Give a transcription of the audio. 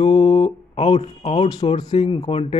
जो आउटसोर्सिंग।